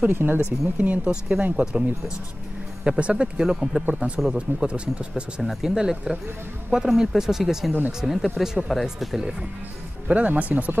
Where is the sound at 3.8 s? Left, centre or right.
Right.